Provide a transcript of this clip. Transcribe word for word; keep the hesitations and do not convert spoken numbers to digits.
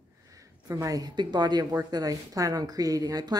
for my big body of work that I plan on creating. I plan